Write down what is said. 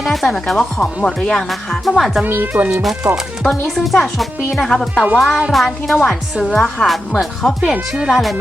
แน่ใจเหมือนกันว่าของหมดหรือยังนะคะน้ำหวานจะมีตัวนี้มาก่อน ตัวนี้ซื้อจาก Shopee นะคะแบบแต่ว่าร้านที่น้ำหวานซื้ออะค่ะ เหมือนเขาเปลี่ยนชื่อร้านอะไร